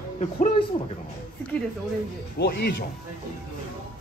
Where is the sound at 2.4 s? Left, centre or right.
Left.